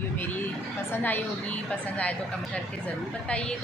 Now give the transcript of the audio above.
मेरी पसंद आई होगी। पसंद आए तो कमेंट करके ज़रूर बताइएगा।